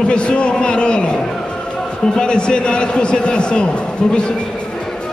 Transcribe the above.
Professor Marola, comparecer na área de concentração. Professor.